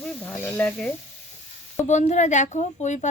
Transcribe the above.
খুবই ভালো লাগে। তো বন্ধুরা দেখো, পুঁই।